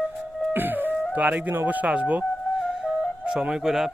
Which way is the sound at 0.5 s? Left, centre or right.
Right.